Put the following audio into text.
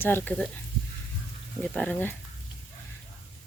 இருக்குது. இங்கே பாருங்கள்.